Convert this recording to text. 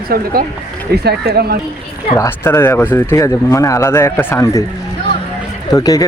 এই সাইডটা রাস্তাটা দেখো শুধু, ঠিক আছে, মানে আলাদা একটা শান্তি। তো কে কে।